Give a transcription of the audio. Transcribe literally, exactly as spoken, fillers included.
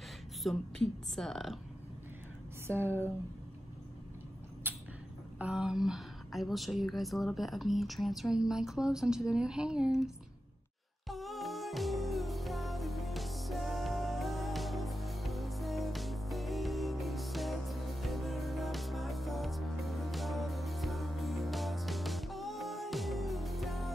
Some pizza. So, um, I will show you guys a little bit of me transferring my clothes onto the new hangers. Are you proud of yourself? Was everything you said to interrupt my thoughts? Worth all the time we lost? Are you down?